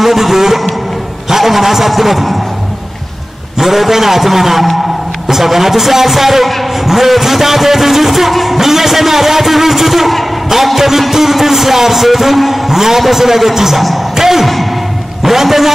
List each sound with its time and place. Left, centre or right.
0.0 s vehicle: centre
1.3 s a man's voice: centre
3.5 s a man's voice: centre
14.1 s a sound: centre
14.4 s a sound: centre
15.2 s speech: centre